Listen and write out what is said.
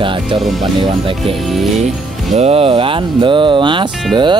Gacor umpan Iwan Reggae. Loh kan, loh Mas, loh.